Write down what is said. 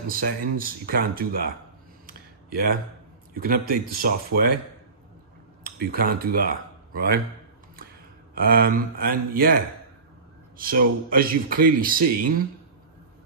Settings. You can't do that. Yeah, you can update the software, but you can't do that, right? And yeah, so as you've clearly seen,